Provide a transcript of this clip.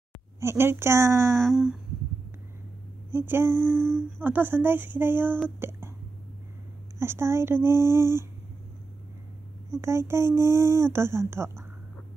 はい、のりちゃん。のりちゃん、お父さん大好きだよって。明日会えるね。なんか会いたいね、お父さんと。